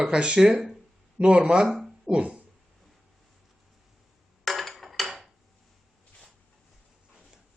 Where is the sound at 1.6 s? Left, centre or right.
Centre.